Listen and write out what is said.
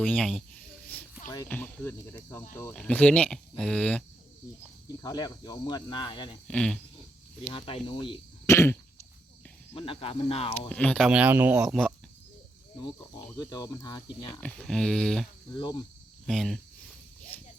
ใหญ่ ไปเมื่อคืนนี่ก็ได้สองโต เมื่อคืนนี่เออ กินข้าวแล้วก็สิออกเมื่อหน้าแล้วนี่ อืม พอดีหาไตหนูอีก มันอากาศมันหนาว มันกลับมาเอาหนูออกบ่ หนูก็ออกอยู่แต่ว่ามันหากินยาก เออ มันล่ม แม่น